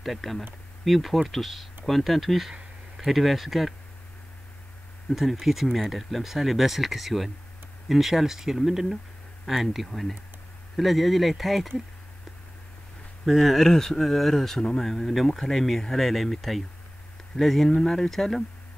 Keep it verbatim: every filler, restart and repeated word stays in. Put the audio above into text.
ይጠቀማል። Viewport ኡስ content width ከ device ኡ ጋር እንትን fit የሚያደርግ፣ ለምሳሌ በስልክ ሲሆን initial scale ኡ ምንድን ነው? አንድ የሆነ። ስለዚህ እዚህ ላይ title ርዕሱ ነው ደግሞ ከላይ ከላይ ላይ የሚታየው። ስለዚህ ይህን ምን ማድረግ ይቻላል?